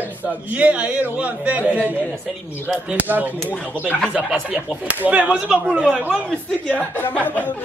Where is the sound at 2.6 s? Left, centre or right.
Centre.